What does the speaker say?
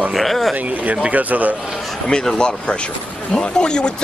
On the thing, and because of the, I mean, there's a lot of pressure. Well, you would.